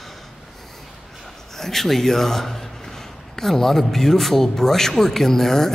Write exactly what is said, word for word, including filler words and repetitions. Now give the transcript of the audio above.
Actually, uh, got a lot of beautiful brushwork in there.